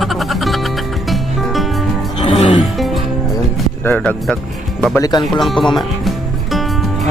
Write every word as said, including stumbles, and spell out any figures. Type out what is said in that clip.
Ayun, dagdag. Babalikan ko lang ito mamaya.